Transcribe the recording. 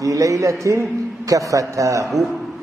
Fii laylatin kafataahu.